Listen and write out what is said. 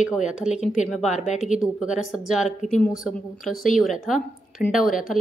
का होया था, लेकिन फिर मैं बाहर बैठ गई, धूप वगैरह सब जा रखी थी, मौसम मतलब सही हो रहा था, ठंडा हो रहा था।